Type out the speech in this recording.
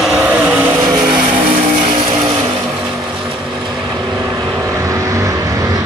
(no speech)